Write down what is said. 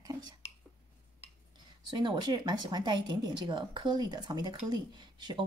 看一下。所以呢，我是蛮喜欢带一点点这个颗粒的，草莓的颗粒是。